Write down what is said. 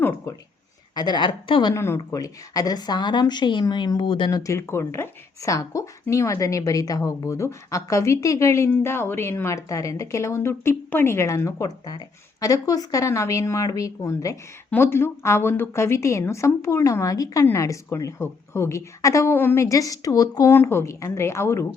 ನೋಡ್ಕೊಳ್ಳಿ, ಅದರ ಅರ್ಥವನ್ನು ನೋಡ್ಕೊಳ್ಳಿ, ಅದರ ಸಾರಾಂಶ ಏನು ಎಂಬುದನ್ನು ತಿಳ್ಕೊಂಡ್ರೆ ಸಾಕು, ನೀವು ಅದನ್ನೇ ಬರಿತಾ ಹೋಗ್ಬೋದು. ಆ ಕವಿತೆಗಳಿಂದ ಅವರು ಏನು ಮಾಡ್ತಾರೆ ಅಂದರೆ ಕೆಲವೊಂದು ಟಿಪ್ಪಣಿಗಳನ್ನು ಕೊಡ್ತಾರೆ. ಅದಕ್ಕೋಸ್ಕರ ನಾವೇನು ಮಾಡಬೇಕು ಅಂದರೆ ಮೊದಲು ಆ ಒಂದು ಕವಿತೆಯನ್ನು ಸಂಪೂರ್ಣವಾಗಿ ಕಣ್ಣಾಡಿಸ್ಕೊಂಡು ಹೋಗಿ ಅಥವಾ ಒಮ್ಮೆ ಜಸ್ಟ್ ಓದ್ಕೊಂಡು ಹೋಗಿ. ಅಂದರೆ ಅವರು.